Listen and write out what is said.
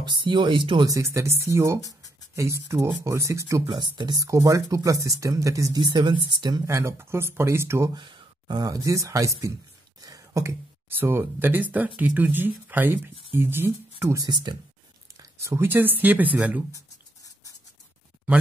COH2 whole 6, that is COH2O whole 6 2 plus, that is cobalt 2 plus system, that is D7 system, and of course for H2O this is high spin. Okay, so that is the T2G5EG2 system. So which has a CFSE value?